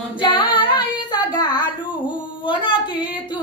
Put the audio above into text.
Jara Isa galu wono kitu.